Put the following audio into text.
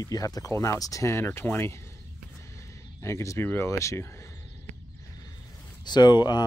You have to cull. Now it's 10 or 20, and it could just be a real issue. So.